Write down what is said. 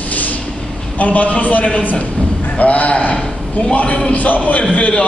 Albatrosul a renunțat. A, cum a renunțat, măi, vere?